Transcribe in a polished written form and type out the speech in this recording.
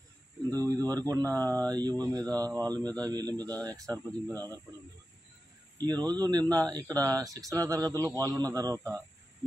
ఇది వరకు ఉన్న ఈఓ మీద, వాళ్ళ మీద, వీళ్ళ మీద, ఎక్స్ సర్పంచ్ మీద ఆధారపడి ఉండేవారు. ఈరోజు నిన్న ఇక్కడ శిక్షణా తరగతుల్లో పాల్గొన్న తర్వాత.